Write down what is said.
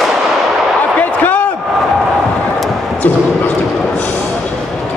Auf geht's, komm! So, nach dem Lauf.